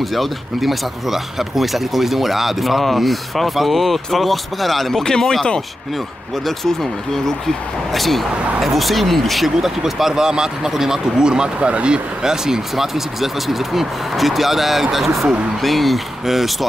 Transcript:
Zelda, não tem mais saco pra jogar. É pra começar aquele começo demorado, fala com um, fala com outro, eu gosto pra caralho, mas Pokémon então. Saco, entendeu? Agora Dark Souls não, mano. É um jogo que, assim, é você e o mundo. Chegou, tá aqui com a espada, vai lá, mata alguém, mata o Guro, mata o cara ali. É assim, você mata quem você quiser, faz o que quiser. Tipo um GTA da Idade do Fogo, não tem história.